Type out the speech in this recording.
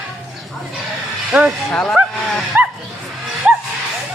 Salah.